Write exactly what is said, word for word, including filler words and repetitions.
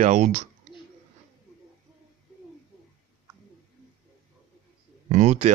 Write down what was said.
Aud. Nu te.